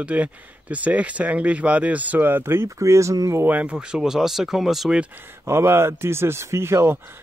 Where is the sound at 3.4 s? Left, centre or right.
Right.